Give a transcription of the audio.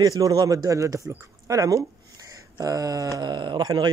اللي هو نظام ال diff lock. على العموم راح نغير.